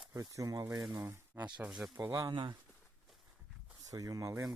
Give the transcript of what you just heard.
Про цю малину. Наша вже полана свою малинку.